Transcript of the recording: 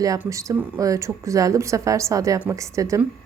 Yapmıştım. Çok güzeldi. Bu sefer sade yapmak istedim.